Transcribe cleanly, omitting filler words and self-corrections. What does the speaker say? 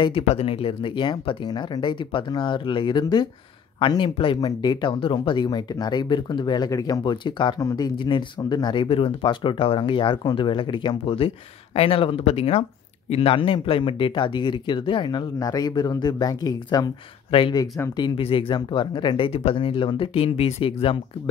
2017லேருந்து. ஏன் பார்த்தீங்கன்னா 2016ல இருந்து அன்எம்ப்ளாய்மெண்ட் டேட்டா வந்து ரொம்ப அதிகமாகிட்டு நிறைய பேருக்கு வந்து வேலை கிடைக்காம போச்சு. காரணம் வந்து இன்ஜினியர்ஸ் வந்து நிறைய பேர் வந்து பாஸ் அவுட் ஆகுறாங்க, யாருக்கும் வந்து வேலை கிடைக்காம போகுது. அதனால் வந்து பார்த்திங்கன்னா இந்த அன்எம்ப்ளாய்மெண்ட் டேட்டா அதிகரிக்கிறது. அதனால் நிறைய பேர் வந்து banking exam, railway exam, TNPSC எக்ஸாம்ட்டு வராங்க. 2017 வந்து டிஎன்பிஎஸ்சி எக்ஸாமுக்கு.